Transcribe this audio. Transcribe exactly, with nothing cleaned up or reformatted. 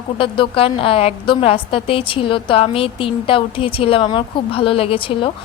Cutter দোকান একদম রাস্তাতেই ছিল, তো আমি তিনটা উঠিয়েছিলাম, আমার খুব ভালো লেগেছিলো।